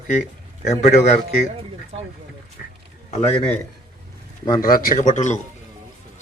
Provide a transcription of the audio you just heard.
MPDO గారికి, అలాగనే మన రక్షక భటులు.